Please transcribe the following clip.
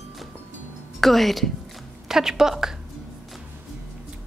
Good. Touch book.